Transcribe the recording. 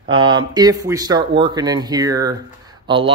If we start working in here a lot.